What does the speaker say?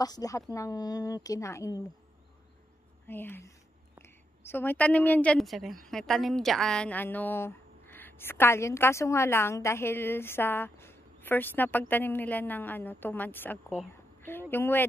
Pas lahat ng kinain mo. Ayan. So, may tanim yan dyan. Sabi, may tanim dyan, ano, scallion. Kaso nga lang, dahil sa first na pagtanim nila ng ano, 2 months ago, yung weather.